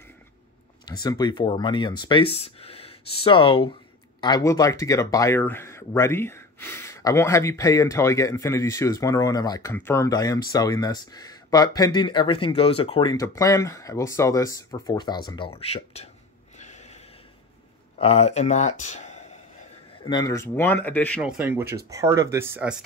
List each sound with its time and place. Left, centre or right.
0.8 s speech: centre
16.5 s a sound: left
17.9 s speech: left
20.1 s speech: centre
21.2 s speech: centre